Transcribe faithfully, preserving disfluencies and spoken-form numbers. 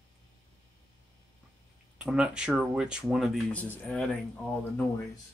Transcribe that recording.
I'm not sure which one of these is adding all the noise.